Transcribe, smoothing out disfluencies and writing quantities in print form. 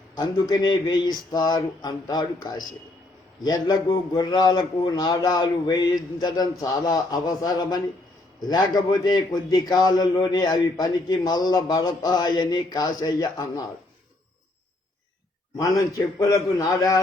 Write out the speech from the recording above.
అందుకనే వేయిస్తారు అంటాడు కాశీ. ఎడ్లకు గుర్రాలకు నాడాలు వేయించడం చాలా అవసరమని, లేకపోతే కొద్ది కాలంలోనే అవి పనికి మల్లబడతాయని కాశయ్య అన్నాడు. మనం చెప్పులకు నాడా.